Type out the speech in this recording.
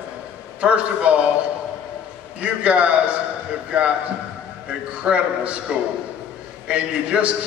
First of all, you guys have got an incredible school, and you just